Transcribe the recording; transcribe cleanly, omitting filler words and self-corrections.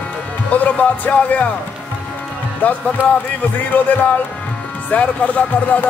اودھروں بادشاہ آ گیا، 10، 15، 20 وزیر اوہدے نال، زہر کڈھدا کڈھدا۔